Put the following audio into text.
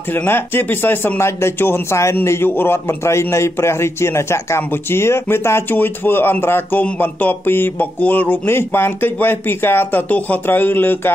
ធារណៈ ជាពិសេសសម្ដេចតេជោហ៊ុនសែន នាយករដ្ឋមន្ត្រីនៃព្រះរាជាណាចក្រកម្ពុជា មេត្តាជួយធ្វើអន្តរាគមន៍ បន្ទាប់ពីបុគ្គលរូបនេះបានគេចវេះពីការទទួលខុសត្រូវលើការ